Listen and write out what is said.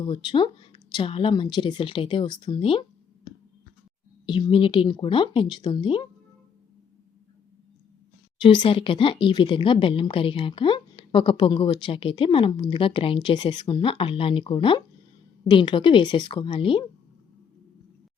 వచ్చు. చాలా మంచి రిజల్ట్ అయితే వస్తుంది. ఇమ్యూనిటీని కూడా పెంచుతుంది. చూశారు కదా, ఈ విధంగా బెల్లం కరిగాక ఒక పొంగు వచ్చాకైతే మనం ముందుగా గ్రైండ్ చేసేసుకున్న అల్లాన్ని కూడా దీంట్లోకి వేసేసుకోవాలి.